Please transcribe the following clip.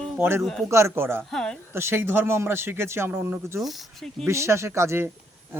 পরের উপকার করা। তো সেই ধর্ম আমরা শিখেছি, আমরা অন্য কিছু বিশ্বাসের কাজে।